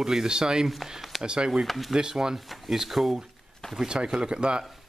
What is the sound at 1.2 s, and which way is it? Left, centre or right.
Speech, right.